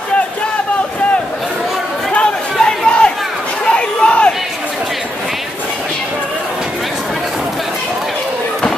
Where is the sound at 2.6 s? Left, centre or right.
Centre.